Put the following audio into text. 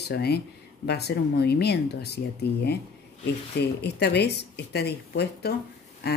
¿eh? Va a hacer un movimiento hacia ti, ¿eh? Esta vez está dispuesto.